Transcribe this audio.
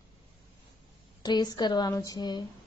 Trace કરવાનું છે.